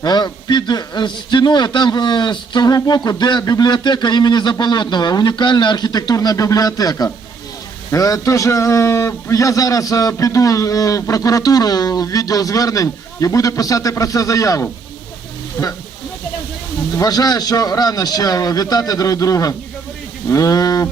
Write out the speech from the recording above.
Під стіною, там з того боку, де бібліотека імені Заболотного, унікальна архітектурна бібліотека. Тож я зараз піду в прокуратуру, в відділ звернень і буду писати про це заяву. Вважаю, що рано ще вітати друг друга.